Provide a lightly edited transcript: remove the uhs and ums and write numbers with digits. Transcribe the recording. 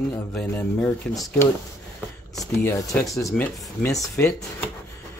Of an American skillet. It's the Texas Misfit.